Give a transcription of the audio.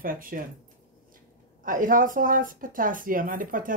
Infection. It also has potassium, and the potassium